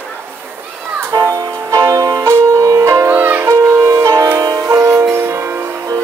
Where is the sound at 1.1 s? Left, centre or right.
Right.